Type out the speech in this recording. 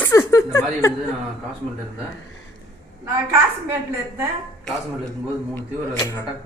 இந்த மாதிரி வந்து நான் காஷ்மீரில் இருந்தேன். நான் காஷ்மீர்ல இருந்தேன். காஷ்மீரில் இருக்கும்போது 3 தீவிரவாதிகள் அட்டாக்.